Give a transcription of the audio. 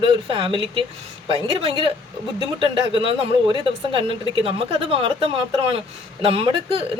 ഒരു ഫാമിലിക്ക് ഭയങ്കര ഭയങ്കര ബുദ്ധിമുട്ടുണ്ടാക്കുന്നത് നമ്മൾ ഓരോ ദിവസം കണ്ടിട്ടിരിക്കുക. നമുക്കത് വാർത്ത മാത്രമാണ്. നമ്മൾക്ക്.